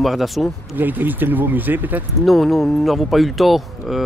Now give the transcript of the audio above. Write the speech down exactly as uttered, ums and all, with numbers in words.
Mardasson. Vous avez été visiter le nouveau musée peut-être? Non, non, nous n'avons pas eu le temps. Euh,